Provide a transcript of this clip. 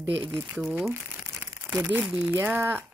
Gitu. Jadi dia